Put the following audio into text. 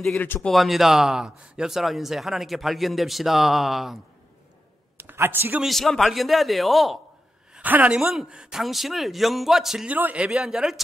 되기를 축복합니다. 옆 사람 인사해. 하나님께 발견됩시다. 아, 지금 이 시간 발견돼야 돼요. 하나님은 당신을 영과 진리로 예배한 자를